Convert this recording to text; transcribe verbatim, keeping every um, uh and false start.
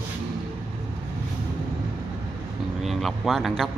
Lọc quá đẳng cấp.